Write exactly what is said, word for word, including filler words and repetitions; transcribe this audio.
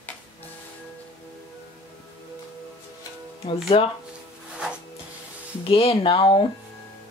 So. Genau.